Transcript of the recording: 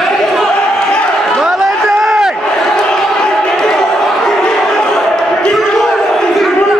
Come on, Lindsay!